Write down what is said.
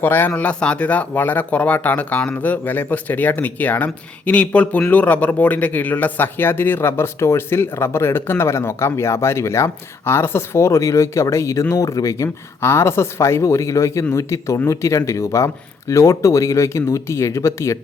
കുറയാനുള്ള സാധ്യത വളരെ കുറവായിട്ടാണ് കാണുന്നത്. വില ഇപ്പോൾ സ്റ്റഡിയായിട്ട് നിൽക്കുകയാണ്. ഇനി ഇപ്പോൾ പുനലൂർ റബ്ബർ ബോർഡിന്റെ കീഴിലുള്ള സഹ്യാദ്രി റബ്ബർ സ്റ്റോഴ്സിൽ റബ്ബർ എടുക്കുന്ന വില നോക്കാം. വ്യാപാരി വില RSS 4 ഒരു കിലോയ്ക്ക് അവിടെ 200 രൂപയ്ക്കും RSS 5 ഒരു കിലോയ്ക്ക് 192 രൂപ, ലോട്ട് ഒരു കിലോയ്ക്ക് 178.